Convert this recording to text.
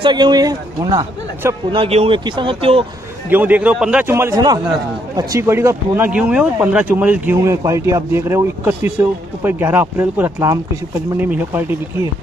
सा गेहूँ है? पूना। अच्छा, पूना गेहूँ है। किसान साथियों गेहूँ देख रहे हो 1544 है ना? अच्छी क्वालिटी का पूना गेहूँ है और 1544 गेहूँ है। क्वालिटी आप देख रहे हो 31 रुपये 11 अप्रैल को रतलाम कृषि उपज मंडी में यह क्वालिटी बिकी है।